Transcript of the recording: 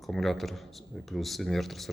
Акумулятор плюс інвертор.